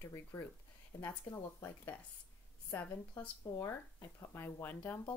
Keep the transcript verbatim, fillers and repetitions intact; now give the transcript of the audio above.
To regroup, and that's gonna look like this. seven plus four, I put my one down below.